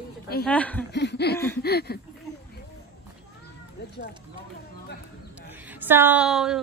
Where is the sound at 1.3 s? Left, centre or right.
Centre.